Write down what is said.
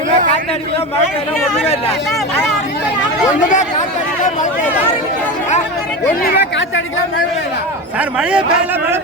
காத்தடிக்கல, மழை பெய்யல, ஒண்ணுமே இல்ல. ஒண்ணுமே காத்தடிக்கல, மழை பெய்யல. ஒண்ணுமே காத்தடிக்கல, மழை பெய்யல. சார், மழையே பெய்யல, மழை.